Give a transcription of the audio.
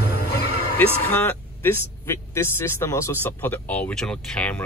This system also support the original camera.